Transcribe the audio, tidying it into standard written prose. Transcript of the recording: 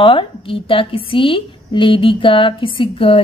और गीता किसी लेडी का, किसी गर्ल।